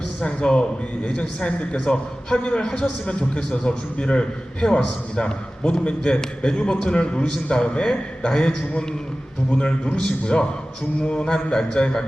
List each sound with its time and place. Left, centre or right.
0.2 s a man's voice: left
7.9 s a man's voice: centre